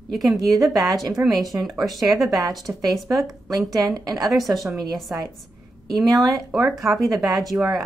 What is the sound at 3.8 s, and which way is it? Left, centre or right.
Speech, right.